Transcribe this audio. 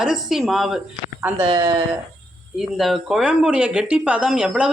அரிசி மாவு அந்த இந்த குழம்புடைய கெட்டிப்பதம் எவ்வளவு.